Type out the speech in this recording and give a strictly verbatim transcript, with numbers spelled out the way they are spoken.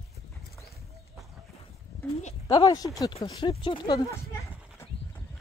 Nie. Dawaj szybciutko, szybciutko.